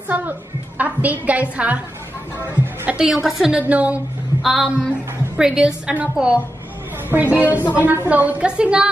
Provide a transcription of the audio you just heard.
So, update guys ha. Ito yung kasunod nung previous ano ko, previous in-upload. Kasi nga,